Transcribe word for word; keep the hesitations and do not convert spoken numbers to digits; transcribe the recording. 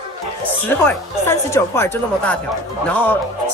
实惠，三十九块就那么大条，然后。